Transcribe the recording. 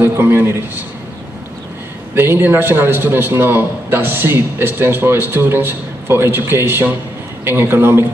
The communities. The international students know that SEED stands for Students for Education and Economic.